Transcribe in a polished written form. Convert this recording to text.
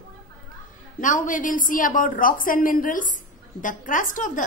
Now we will see about rocks and minerals. The crust of the